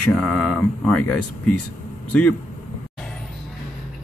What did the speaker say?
All right, guys. Peace. See you.